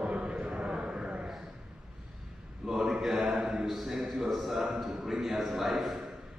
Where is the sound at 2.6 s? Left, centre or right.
Centre.